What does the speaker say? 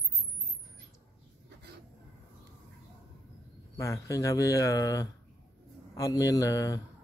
បាទឃើញថាវាអត់មាន។